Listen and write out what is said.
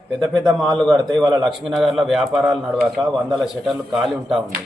పెద్ద పెద్ద మాల్లు కడితే ఇవాళ లక్ష్మీనగర్లో వ్యాపారాలు నడవక వందల షటర్లు ఖాళీ ఉంటా ఉంది.